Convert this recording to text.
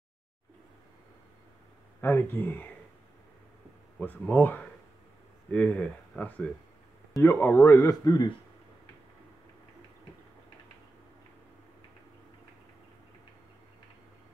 And again. Want some more? Yeah, that's it. Yep, I'm ready. Let's do this.